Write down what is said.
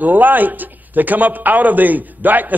Light to come up out of the darkness.